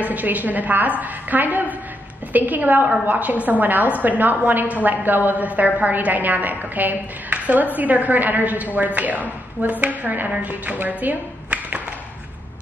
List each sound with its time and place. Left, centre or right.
0.0 s a woman's voice: right